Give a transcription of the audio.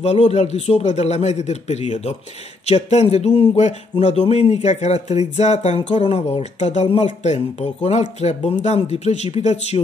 Valori al di sopra della media del periodo. Ci attende dunque una domenica caratterizzata ancora una volta dal maltempo, con altre abbondanti precipitazioni.